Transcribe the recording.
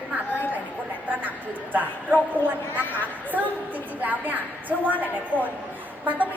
มาเพื่อให้หลายๆคนเนี่ยตระหนักถึง จ้ะ โรคอ้วนนะคะ ซึ่งจริงๆแล้วเนี่ยเชื่อว่าหลายๆคนมันต้องมี